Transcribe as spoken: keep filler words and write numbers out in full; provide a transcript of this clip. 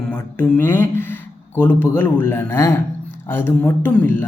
மட்டுமே கொழுப்புகள் உள்ளன. அது மட்டும் இல்லாமல்.